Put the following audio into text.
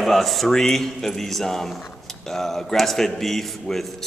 Three of these grass-fed beef with